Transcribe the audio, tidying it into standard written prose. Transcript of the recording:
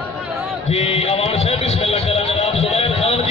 جی اعوان صاحب بسم اللہ کراں، جناب زبیر خان جی۔